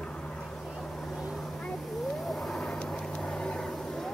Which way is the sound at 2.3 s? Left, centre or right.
Centre.